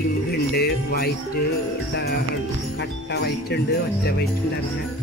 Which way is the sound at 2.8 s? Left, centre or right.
Left.